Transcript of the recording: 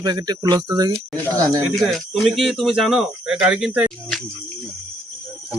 প্যাকেটটা খোলাতে দেখি। এদিকে তুমি জানো গাড়ি কিনতে?